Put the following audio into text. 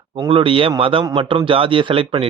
உங்களுடைய மதம் மற்றும் ஜாதியை செலக்ட் பண்ணி.